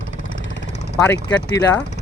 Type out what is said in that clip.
বারিক্কার টিলা।